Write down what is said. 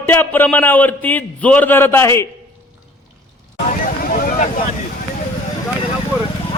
मोठ्या प्रमाणावरती जोर धरत आहे.